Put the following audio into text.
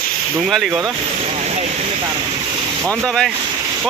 ढुङ्गालीको त। अन्त भाइ।